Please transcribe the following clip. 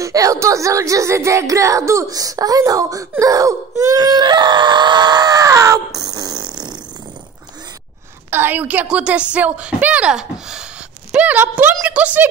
Eu tô sendo desintegrado! Ai, não, não, não! Ai, o que aconteceu? Pera! Pera, a Pomni conseguiu!